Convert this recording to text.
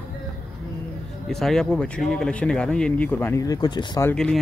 ये सारी आपको बछड़ी के कलेक्शन दिखा रहा हूँ। ये इनकी कुर्बानी के लिए कुछ इस साल के लिए।